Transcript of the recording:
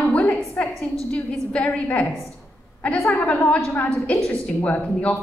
Will expect him to do his very best, and as I have a large amount of interesting work in the